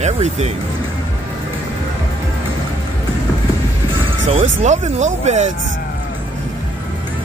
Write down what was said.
Everything. So it's loving low bets.